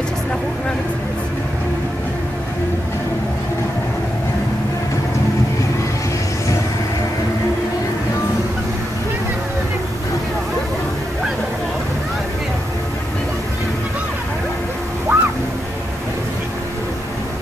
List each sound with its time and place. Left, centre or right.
15.1 s music: right